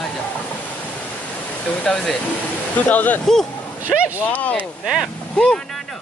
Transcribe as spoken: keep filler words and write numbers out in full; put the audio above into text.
Two thousand. Two thousand. Wow. Damn. No, no, no.